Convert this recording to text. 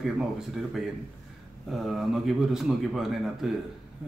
ചെയ്യുന്ന ഓഫീസിലെ ഒരു പയ്യൻ നോക്കിയപ്പോൾ ഒരു ദിവസം നോക്കിയപ്പോൾ അവനതിനകത്ത്.